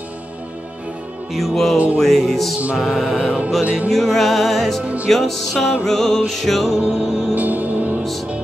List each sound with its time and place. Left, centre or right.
1.3 s music: centre
3.3 s music: right
3.9 s music: centre
4.8 s music: right
5.1 s music: centre
7.3 s music: right